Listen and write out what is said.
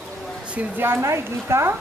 Sirjana y Gita.